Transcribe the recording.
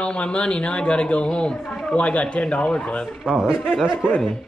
All my money, now I got to go home. Well, I got $10 left. Oh, that's plenty.